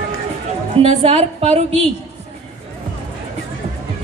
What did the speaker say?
Назар Парубій.